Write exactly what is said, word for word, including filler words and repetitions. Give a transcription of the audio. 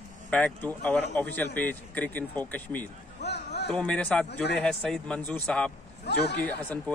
Back to our official page Cric Info Kashmir. तो मेरे साथ जुड़े हैं सईद मंजूर साहब, जो कि हसनपुर।